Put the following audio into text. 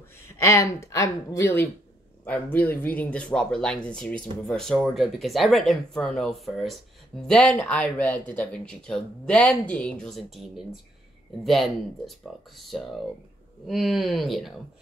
And I'm really reading this Robert Langdon series in reverse order because I read Inferno first, then I read The Da Vinci Code, then The Angels and Demons, then this book. So, you know.